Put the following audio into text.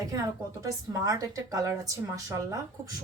দেখেন আর কতটা স্মার্ট একটা কালার আছে মাশাআল্লাহ, খুব।